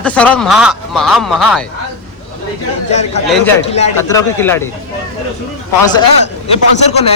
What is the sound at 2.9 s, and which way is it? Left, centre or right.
A man's voice, left.